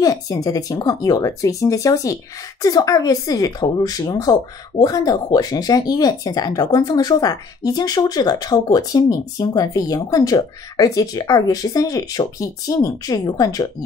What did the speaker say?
院现在的情况有了最新的消息。自从2月4日投入使用后，武汉的火神山医院现在按照官方的说法，已经收治了超过1000名新冠肺炎患者，而截止2月13日，首批7名治愈患者已。